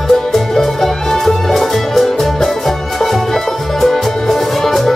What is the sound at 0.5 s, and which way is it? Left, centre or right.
Music, centre.